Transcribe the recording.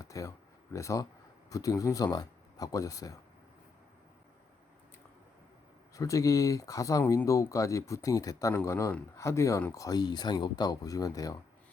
같아요. 그래서 부팅 순서만 바꿔줬어요. 솔직히 가상 윈도우까지 부팅이 됐다는 거는 하드웨어는 거의 이상이 없다고 보시면 돼요.